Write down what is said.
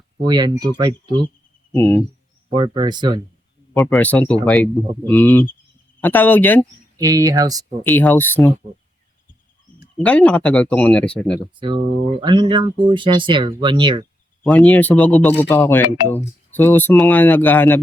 Po yan, 252 per person. Per person, 2.5. Opo. Ang tawag dyan? A house po. A-house, no? Opo. Gano'n nakatagal tong ano, resort na to? So, ano lang po siya, sir? 1 year. 1 year, so bago-bago pa kakwento. So, sa mga naghahanap